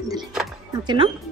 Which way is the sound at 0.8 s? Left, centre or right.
Centre.